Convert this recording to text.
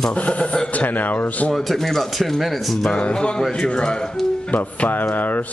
About 10 hours. Well, it took me about 10 minutes to do it. How long did you drive? About 5 hours.